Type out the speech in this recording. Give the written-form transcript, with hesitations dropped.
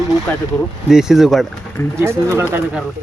बघू काय तर करू. देशी जुगाड. देशी जुगाड काय तर करायला.